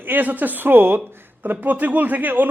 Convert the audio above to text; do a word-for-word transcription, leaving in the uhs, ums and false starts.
S হচ্ছে স্রোত, তাহলে প্রতিকূল থেকে।